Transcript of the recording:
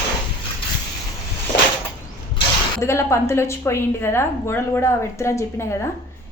పొద్దుగల పంతులు వచ్చిపోయిండు కదా, గోడలు కూడా పెడుతురని చెప్పిన కదా.